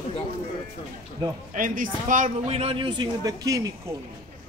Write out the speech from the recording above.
No. And this farm we're not using the chemical.